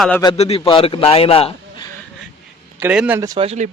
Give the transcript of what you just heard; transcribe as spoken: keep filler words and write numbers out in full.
చాలా పెద్దది పార్క్ నాయన. ఇక్కడ ఏంటంటే స్పెషల్.